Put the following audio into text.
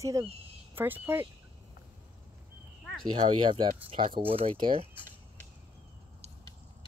See the first part? See how you have that plaque of wood right there?